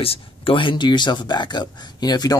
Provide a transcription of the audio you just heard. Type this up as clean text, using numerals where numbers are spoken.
Go ahead and do yourself a backup. You know, if you don't